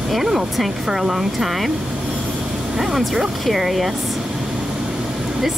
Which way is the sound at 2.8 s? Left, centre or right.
Centre.